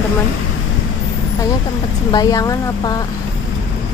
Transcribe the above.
Teman, kayaknya tempat sembayangan apa.